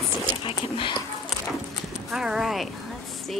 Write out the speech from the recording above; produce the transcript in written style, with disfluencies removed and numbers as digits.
Let's see if I can. All right, let's see.